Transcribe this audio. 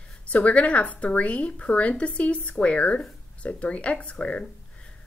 So we're going to have 3 parentheses squared, so 3x squared,